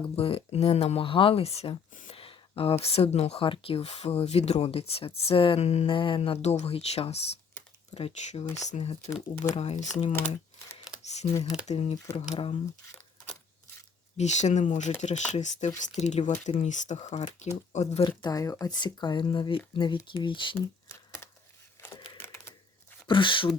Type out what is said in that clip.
Би не намагалися, все одно Харків відродиться. Це не на довгий час. Перечу весь негатив, убираю, знімаю всі негативні програми. Більше не можуть рашисти обстрілювати місто Харків. Одвертаю, отсікаю на віки вічні. Прошу.